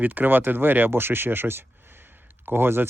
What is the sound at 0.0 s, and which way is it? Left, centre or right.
Speech, right.